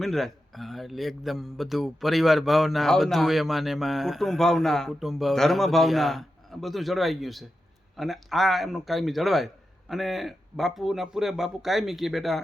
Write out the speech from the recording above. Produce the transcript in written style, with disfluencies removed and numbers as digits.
મીનરાજ. હા, એટલે એકદમ બધું પરિવાર ભાવના, બધું એમાં ને એમાં, કુટુંબ ભાવના, કુટુંબ ભાવના, ધર્મ ભાવના બધું જળવાઈ ગયું છે. અને આ એમનું કાયમી જળવાય. અને બાપુના પૂરે બાપુ કાયમી કે બેટા.